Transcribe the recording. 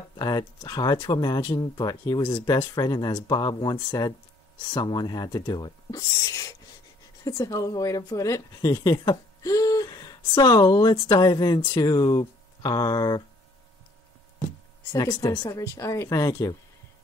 It's hard to imagine, but he was his best friend, and as Bob once said, someone had to do it. That's a hell of a way to put it. Yep. So let's dive into our next second part of disc. Coverage. All right. Thank you.